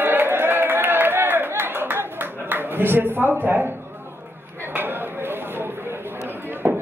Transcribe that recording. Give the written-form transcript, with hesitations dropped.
Die zit fout, hè?